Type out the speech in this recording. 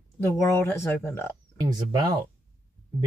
The world has opened up. Things about.